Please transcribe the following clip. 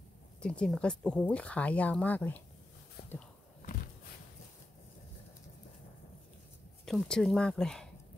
จริงๆมันก็โอ้โหขายาวมากเลย ชุ่มชื่นมากเลย